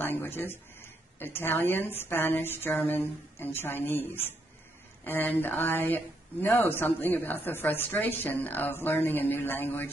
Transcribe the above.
Languages: Italian, Spanish, German, and Chinese. And I know something about the frustration of learning a new language.